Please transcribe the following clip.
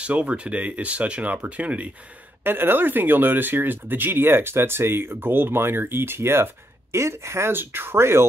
Silver today is such an opportunity. And another thing you'll notice here is the GDX, that's a gold miner ETF. It has trailed.